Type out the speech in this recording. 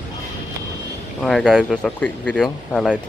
Alright guys, just a quick video highlighting.